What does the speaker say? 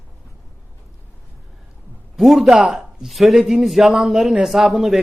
Burada söylediğimiz yalanların hesabını